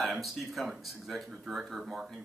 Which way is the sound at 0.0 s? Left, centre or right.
Centre.